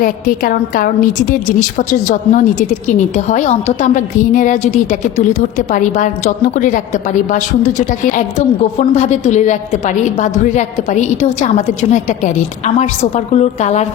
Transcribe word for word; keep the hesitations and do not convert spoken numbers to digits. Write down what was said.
একটাই কারণ, কারণ নিজেদের জিনিসপত্রের যত্ন নিজেদেরকে নিতে হয়। অন্তত আমরা গৃহিণীরা যদি এটাকে তুলে ধরতে পারি বা যত্ন করে রাখতে পারি বা সৌন্দর্যটাকে একদম গোপনভাবে তুলে রাখতে পারি বা ধরে রাখতে পারি, এটা হচ্ছে আমাদের জন্য একটা ক্রেডিট। আমার সোফাগুলোর কালার।